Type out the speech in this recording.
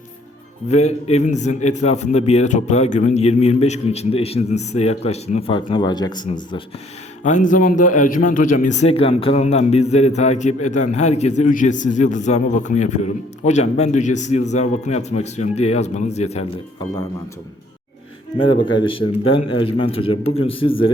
Ve evinizin etrafında bir yere toprağa gömün. 20-25 gün içinde eşinizin size yaklaştığının farkına varacaksınızdır. Aynı zamanda Ercüment Hocam Instagram kanalından bizleri takip eden herkese ücretsiz yıldızlama bakımı yapıyorum. Hocam ben de ücretsiz yıldızlama bakımı yaptırmak istiyorum diye yazmanız yeterli. Allah'a emanet olun. Merhaba kardeşlerim, ben Ercüment Hocam. Bugün sizlere